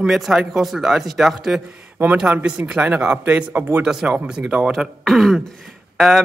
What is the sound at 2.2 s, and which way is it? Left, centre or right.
Speech, centre.